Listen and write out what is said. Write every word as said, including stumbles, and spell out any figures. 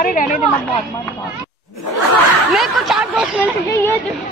अरे रहने दे, मत भाग मत भाग। मेरे को चार दोस्त मिल चुके हैं। ये।